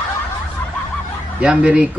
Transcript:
Yang berikut.